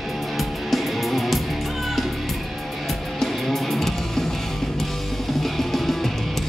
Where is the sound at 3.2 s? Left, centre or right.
Centre.